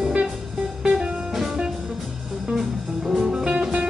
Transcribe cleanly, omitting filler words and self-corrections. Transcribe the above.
(no speech)